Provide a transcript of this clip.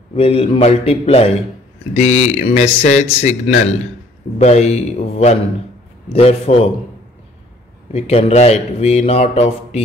will multiply the message signal by 1. Therefore, we can write V naught of t.